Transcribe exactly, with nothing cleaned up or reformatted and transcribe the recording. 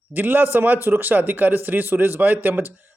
જિલ્લા સમાજ સુરક્ષા અધિકારી શ્રી સુરેશભાઈ તેમજ.